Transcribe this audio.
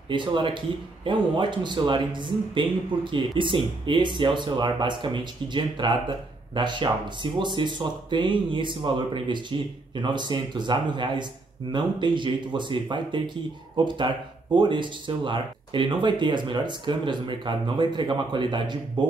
Esse celular aqui é um ótimo celular em desempenho porque, e sim, esse é o celular basicamente que de entrada da Xiaomi. Se você só tem esse valor para investir, de 900 a 1.000 reais, não tem jeito, você vai ter que optar por este celular. Ele não vai ter as melhores câmeras do mercado, não vai entregar uma qualidade boa.